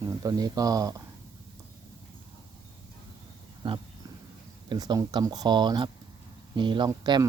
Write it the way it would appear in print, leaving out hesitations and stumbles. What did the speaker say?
ตัวนี้ก็ นะครับ เป็นทรงกำคอนะครับ มีร่องแก้ม